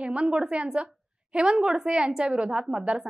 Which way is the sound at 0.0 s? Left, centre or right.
Right.